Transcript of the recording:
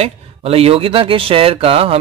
मतलब योगिता के शेयर का।